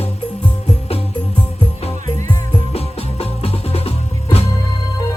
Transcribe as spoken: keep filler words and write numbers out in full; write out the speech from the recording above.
(no speech)